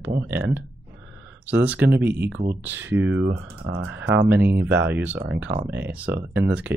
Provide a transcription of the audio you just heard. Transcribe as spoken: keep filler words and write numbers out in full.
N. So this is gonna be equal to uh, how many values are in column A. So in this case,